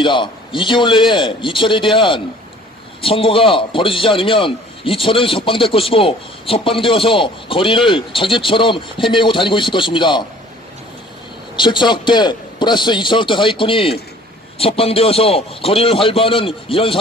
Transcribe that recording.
2개월 내에 이철에 대한 선고가 벌어지지 않으면 이철은 석방될 것이고 석방되어서 거리를 자기집처럼 헤매고 다니고 있을 것입니다. 7천억대 플러스 2천억대 사기꾼이 석방되어서 거리를 활보하는 이런